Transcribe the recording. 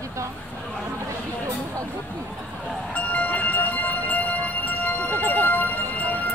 Kita.